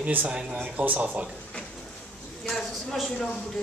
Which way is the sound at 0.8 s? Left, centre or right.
Right.